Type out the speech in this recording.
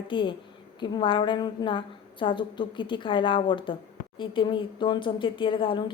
माहिती आहे की मारवाड्यांना साजूक तूप किती खायला आवडतं. इथे मी 2 चमचे तेल घालून.